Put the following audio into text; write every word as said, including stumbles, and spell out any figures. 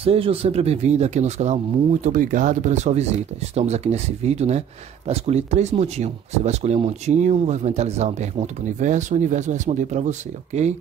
Sejam sempre bem-vindos aqui no nosso canal, muito obrigado pela sua visita. Estamos aqui nesse vídeo, né, para escolher três montinhos. Você vai escolher um montinho, vai mentalizar uma pergunta para o universo, o universo vai responder para você, ok?